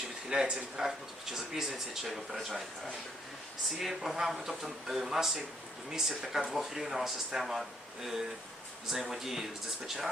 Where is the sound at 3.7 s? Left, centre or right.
Centre.